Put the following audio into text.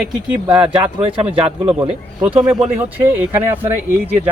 কি কি জাত রয়েছে আমি জাতগুলো বলি। প্রথমে বলি হচ্ছে এখানে আপনারা এই যে